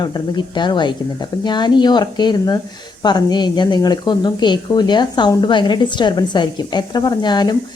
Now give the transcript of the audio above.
അവിടെ നിന്ന് ഗിറ്റാർ വായിക്കുന്നുണ്ട്. അപ്പം ഞാൻ ഈ ഉറക്കെ ഇരുന്ന് പറഞ്ഞു കഴിഞ്ഞാൽ നിങ്ങൾക്കൊന്നും കേൾക്കൂല, സൗണ്ട് ഭയങ്കര ഡിസ്റ്റർബൻസ് ആയിരിക്കും. എത്ര പറഞ്ഞാലും.